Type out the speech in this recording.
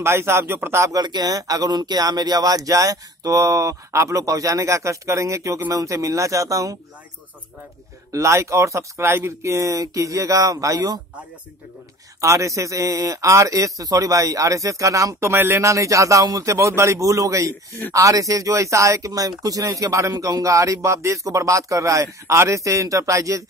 भाई साहब जो प्रतापगढ़ के हैं, अगर उनके यहाँ मेरी आवाज जाए तो आप लोग पहुंचाने का कष्ट करेंगे, क्योंकि मैं उनसे मिलना चाहता हूँ। लाइक और सब्सक्राइब कीजिएगा भाइयों। RS sorry भाई, RSS का नाम तो मैं लेना नहीं चाहता हूँ, मुझसे बहुत बड़ी भूल हो गई। RSS जो ऐसा है कि मैं कुछ नहीं इसके बारे में कहूंगा। आरिफ बाप देश को बर्बाद कर रहा है। RS enterprises.